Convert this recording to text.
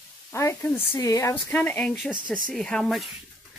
I can see, I was kind of anxious to see how much